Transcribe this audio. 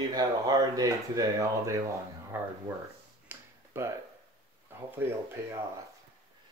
We've had a hard day today, all day long, hard work. But hopefully it'll pay off.